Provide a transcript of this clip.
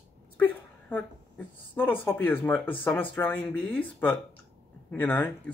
It's a bit like, it's not as hoppy as some Australian beers, but you know,